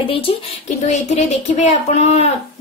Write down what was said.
ଦେଇଛି, କିନ୍ତୁ ଏଥିରେ ଦେଖିବେ ଆପଣ।